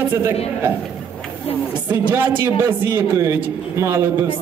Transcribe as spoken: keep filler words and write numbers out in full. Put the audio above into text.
Це таке? Сидять і базікають, мали би.